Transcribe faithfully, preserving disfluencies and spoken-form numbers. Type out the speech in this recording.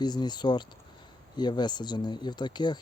Пізній сорт є висаджений і в таких.